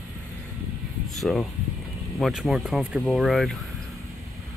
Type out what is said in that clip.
So much more comfortable ride.